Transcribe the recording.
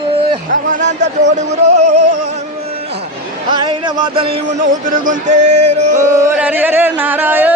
రమణంత తోడుగురో ఆయన మాత నీవు నవ్వు తిరుగుంటేరు. హరి హరే నారాయణ.